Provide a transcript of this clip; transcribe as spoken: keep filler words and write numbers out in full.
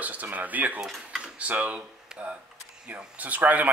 System in a vehicle. So, uh, you know, subscribe to my